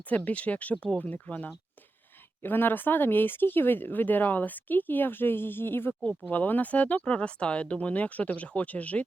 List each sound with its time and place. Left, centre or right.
0.3 s speech: left
6.1 s speech: left